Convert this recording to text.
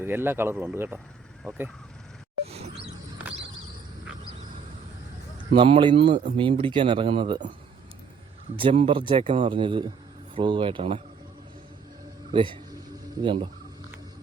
എല്ലാ കളറും ഉണ്ട് കേട്ടോ. ഓക്കെ, നമ്മളിന്ന് മീൻ പിടിക്കാൻ ഇറങ്ങുന്നത് ജമ്പർ ജാക്ക് എന്ന് പറഞ്ഞൊരു ഫ്രോഗുമായിട്ടാണ്. ഇത് കണ്ടോ?